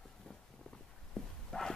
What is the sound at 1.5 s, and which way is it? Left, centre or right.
Bow-wow, centre.